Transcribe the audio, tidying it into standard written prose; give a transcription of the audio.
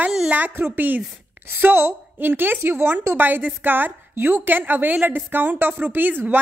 Lakh rupees. So, in case you want to buy this car, you can avail a discount of rupees